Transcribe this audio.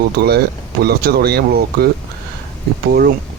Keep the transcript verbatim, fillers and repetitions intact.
സുഹൃത്തുക്കളെ, പുലർച്ചെ തുടങ്ങിയ ബ്ലോക്ക് ഇപ്പോഴും.